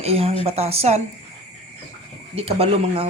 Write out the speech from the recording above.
Iyang batasan. Di kabalo mga.